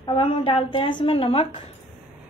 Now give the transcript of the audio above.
अब हम डालते हैं इसमें नमक।